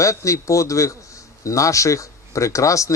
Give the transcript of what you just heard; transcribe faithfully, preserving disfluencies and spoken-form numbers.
Славетний подвиг наших прекрасних.